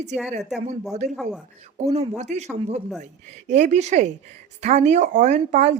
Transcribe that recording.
চেহারা তেমন বদল হওয়া কোনো মতেই সম্ভব নয়। এ বিষয়ে স্থানীয় অয়ন পাল।